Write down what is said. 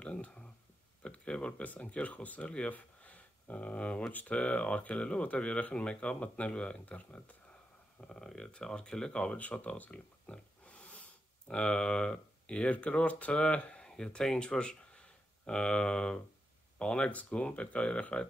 Այլն, պետք է որպես ընկեր խոսել եւ ոչ թե արգելելով, որտեւ երեխան մեկը մտնելու է ինտերնետ։ Եթե արգելեք, ավելի շատ է ուզելու մտնել։ Երկրորդը, եթե ինչ որ բան եք զգում, պետք է երեխայի հետ։